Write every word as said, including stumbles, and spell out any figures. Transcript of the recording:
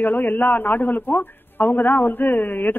எல்லா நாடுகளுக்கும் அவங்க தான் வந்து.